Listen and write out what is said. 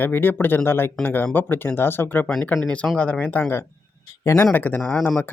Video பிடிச்சிருந்தா like பண்ணுங்கள், ரொம்ப பிடிச்சிருந்தா சப்ஸ்கிரைப் பண்ணி கண்டினியூஸாக உங்கள் ஆதரவையும் தாங்க. என்ன நடக்குதுன்னா, நம்ம